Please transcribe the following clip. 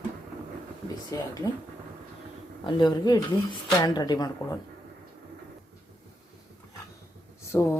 ಬಿಸಿ ಆಗಲಿ, ಅಲ್ಲಿವರೆಗೆ idli stand ready ಮಾಡ್ಕೊಳ್ಳೋಣ. ಸೊ.